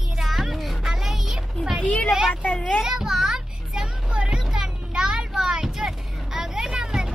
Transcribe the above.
டிவியில் பார்த்தது. செம்பொருள் கண்டால் வாய்ச்சொல் அகநம.